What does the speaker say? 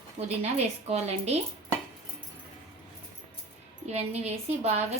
పుదీనా వేసుకోవాలండి. ఇవన్నీ వేసి బాగా.